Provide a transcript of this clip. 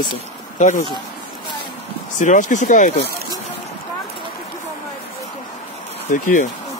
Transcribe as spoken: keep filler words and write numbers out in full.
Так ви що? Сережки шукаєте? Які?